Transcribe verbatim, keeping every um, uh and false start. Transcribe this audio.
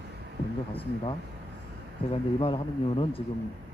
된 것 같습니다. 제가 이제 이 말을 하는 이유는 지금.